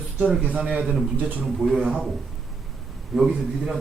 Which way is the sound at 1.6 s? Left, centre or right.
Right.